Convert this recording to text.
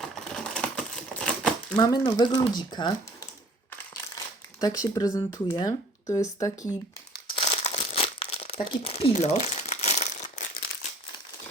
Mamy nowego ludzika. Tak się prezentuje. To jest taki pilot.